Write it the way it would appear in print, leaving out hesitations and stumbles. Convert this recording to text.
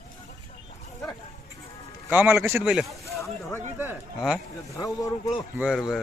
कामाला कशीत बैल? हा, बर बर.